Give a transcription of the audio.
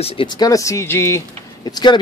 It's gonna CG. It's gonna